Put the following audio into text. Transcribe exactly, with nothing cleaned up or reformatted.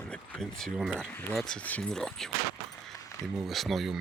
Пенсіонер, двадцять сім років. Йому весною.